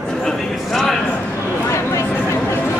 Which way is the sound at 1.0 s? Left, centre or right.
Left.